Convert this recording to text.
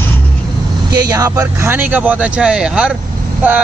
कि यहाँ पर खाने का बहुत अच्छा है। हर